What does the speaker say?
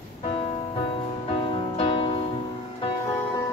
(no speech)